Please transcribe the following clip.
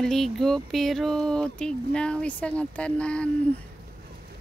Ligo pero tignaw isa nga tanan.